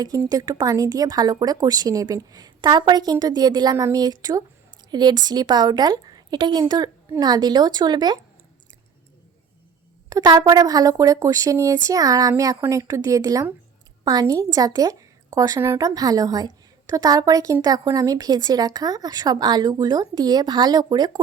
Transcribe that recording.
কিন্তু একটু পানি দিয়ে ভালো করে কষিয়ে নেবেন। তারপরে কিন্তু দিয়ে দিলাম আমি একটু red chilli powder, এটা কিন্তু না দিলেও চলবে। তো তারপরে ভালো করে কষিয়ে নিয়েছি। আর আমি এখন একটু দিয়ে দিলাম পানি যাতে কষানোটা ভালো হয়। তো তারপরে কিন্তু এখন আমি ভেজে রাখা সব আলুগুলো দিয়ে ভালো করে।